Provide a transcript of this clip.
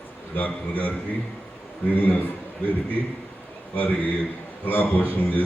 Doctor గారికి, మిగిలిన వీరికి వారికి కళాపోషణ.